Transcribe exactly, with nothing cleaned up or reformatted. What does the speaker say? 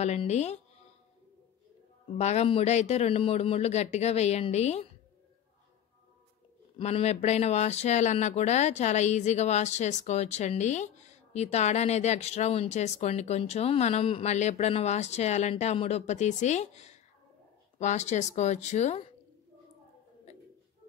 అండి. బాగా ముడి అయితే రెండు మూడు ముళ్ళు గట్టిగా వేయండి. మనం ఎప్పుడైనా వాష్ చేయాలన్నా కూడా చాలా ఈజీగా వాష్ చేసుకోవచ్చండి. ఈ తాడు అనేది ఎక్స్ట్రా ఉంచేసుకోండి కొంచెం, మనం మళ్ళీ ఎప్పుడైనా వాష్ చేయాలంటే ఆ ముడి ఉప్ప తీసి వాష్ చేసుకోవచ్చు.